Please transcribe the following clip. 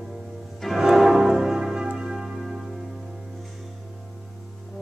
(no speech)